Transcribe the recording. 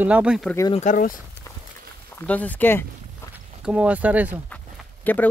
Un lado, pues, porque viene un carro. Entonces, ¿qué? ¿Cómo va a estar eso? ¿Qué pregunta?